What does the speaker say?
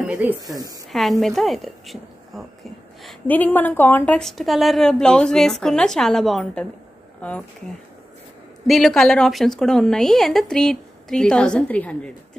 మీద ఇస్తాడు. హ్యాండ్ మీద అయితే వచ్చింది. ఓకే, దీనికి మనం contrast colour blouse వేసుకున్నా చాలా బాగుంటుంది. ఓకే, దీనిలో కలర్ ఆప్షన్స్ కూడా ఉన్నాయి. అంటే 3300.